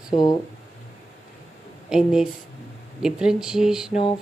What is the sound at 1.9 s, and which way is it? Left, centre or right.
Speech, centre.